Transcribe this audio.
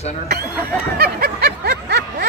Center.